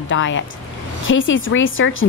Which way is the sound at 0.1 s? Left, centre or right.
Left.